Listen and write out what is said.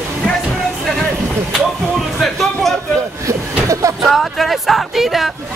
Qu'est-ce que l'on serait au fond de cette boîte? Chante les sardines.